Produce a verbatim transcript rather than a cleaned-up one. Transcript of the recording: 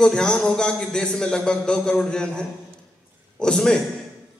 को ध्यान होगा कि देश में लगभग दो करोड़ जैन हैं, उसमें।